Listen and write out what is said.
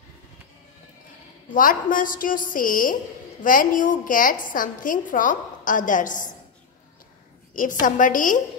What must you say when you get something from others? If somebody